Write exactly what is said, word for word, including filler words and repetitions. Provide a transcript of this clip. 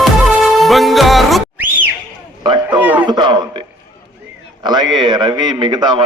బంగారు రక్తం ఉడుకుతా ఉంది. అలాగే రవి మిగతా.